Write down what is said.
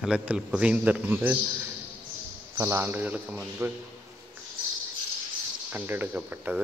நிலத்தில் புதைந்திருந்து பல ஆண்டுகளுக்கு முன்பு கண்டெடுக்கப்பட்டது.